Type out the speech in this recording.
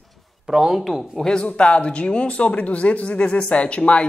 Pronto, o resultado de 1 sobre 217 mais